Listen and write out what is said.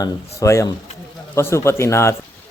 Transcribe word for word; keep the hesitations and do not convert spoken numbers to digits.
સ્વયં પશુપતિનાથ.